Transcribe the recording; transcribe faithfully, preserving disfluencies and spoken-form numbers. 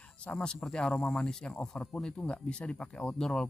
Sama seperti aroma manis yang over pun itu nggak bisa dipakai outdoor.